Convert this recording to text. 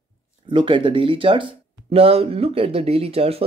Look at the daily charts. Now look at the daily charts for